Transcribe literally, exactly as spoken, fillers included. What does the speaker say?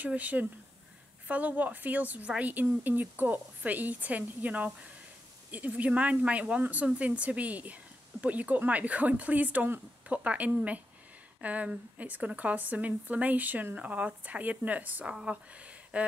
Intuition. Follow what feels right in, in your gut for eating, you know. Your mind might want something to eat, but your gut might be going, please don't put that in me. Um, it's gonna cause some inflammation or tiredness or